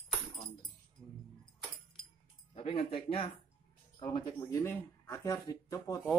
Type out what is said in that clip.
On. Tapi ngeceknya, kalau ngecek begini, aki harus dicopot.